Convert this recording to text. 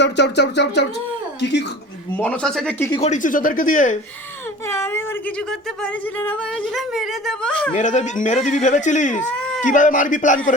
কি কি মনসা সেজে কি কি করেছিস ওদেরকে দিয়ে? আমি ওর কিছু করতে পারছিলাম না, ভেবেছিলাম মেরে দেবো। মেরে দিবি ভেবেছিলিস? কিভাবে মারবি প্ল্যান করে?